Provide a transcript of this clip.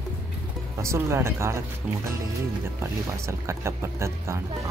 ரசூலுல்லாஹ்வோட காலத்துக்கு முதல்லையே இந்த பள்ளிவாசல் கட்டப்பட்டதுக்கான.